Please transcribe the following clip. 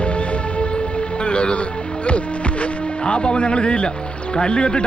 ആ പാപം ഞങ്ങൾ ചെയ്യില്ല. കല്ല് കെട്ടിട്ട്.